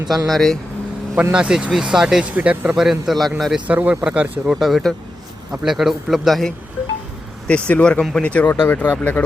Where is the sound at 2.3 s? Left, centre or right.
Centre.